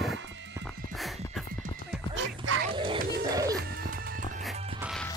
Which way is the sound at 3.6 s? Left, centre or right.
Right.